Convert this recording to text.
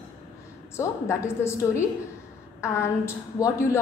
So that is the story, and what you learn.